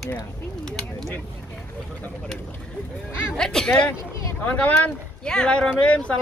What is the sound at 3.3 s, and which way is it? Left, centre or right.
A man's voice, centre.